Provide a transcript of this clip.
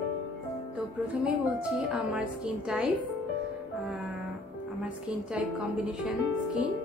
তো প্রথমেই বলছি আমার স্কিন টাইপ। আমার skin type combination skin.